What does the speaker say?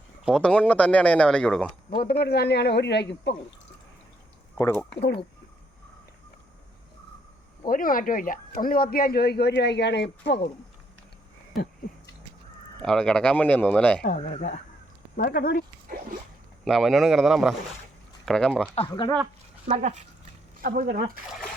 പോത്തും കൊണ്ട് തന്നെയാണ് എന്നെ വിലയ്ക്ക് കൊടുക്കും. പോത്തും കൊണ്ട് തന്നെയാണ് 1 രൂപയ്ക്ക് ഇപ്പം കൊടുക്കും. കൊടുക്കും. കൊടുക്കും, ഒരു മാറ്റവും ഇല്ല. ഒന്ന് പത്ത് ഞാൻ ചോദിക്കും, 1 രൂപയ്ക്കാണെങ്കിൽ ഇപ്പം കൊടുക്കും. അവിടെ കിടക്കാൻ വേണ്ടിയെന്ന് തോന്നുന്നു അല്ലേ? ആ, കിടക്കാം. മറക്കട്ടോടി. എന്നാ അവനോടും കിടന്നോളാൻ പറ, കിടക്കാൻ പറ. ആ, കിടന്നോളാം, മറക്കാം. ആ, പോയി കിടന്നോ.